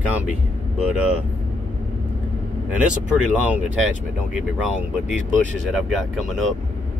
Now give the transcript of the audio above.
Combi. But and it's a pretty long attachment, don't get me wrong, but these bushes that I've got coming up,